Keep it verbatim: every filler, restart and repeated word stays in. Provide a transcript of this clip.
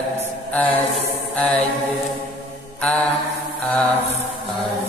Az, aj, ah, akh, az.